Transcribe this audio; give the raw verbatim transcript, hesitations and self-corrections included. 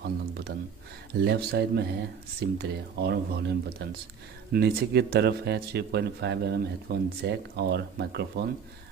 Unlock button. Left side में है SIM tray और वॉल्यूम बटन्स। नीचे की तरफ है three point five M M headphone jack और माइक्रोफोन।